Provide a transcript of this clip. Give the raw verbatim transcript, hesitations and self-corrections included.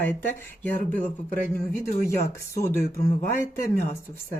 Я робила в попередньому відео, як содою промиваєте м'ясо. Все.